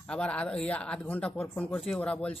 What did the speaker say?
আবার আধ ঘন্টা পর ফোন করছি, ওরা বলছে।